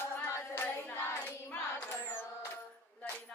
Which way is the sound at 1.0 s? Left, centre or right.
Left.